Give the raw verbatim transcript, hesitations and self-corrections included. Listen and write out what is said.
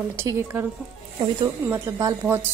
ठीक है कर दो। अभी तो मतलब बाल बहुत।